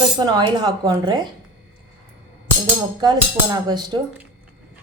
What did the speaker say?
Spoon oil ಹಾಕ್ಕೊಂಡ್ರೆ ಒಂದು 3/4 spoon ಆಗುವಷ್ಟು.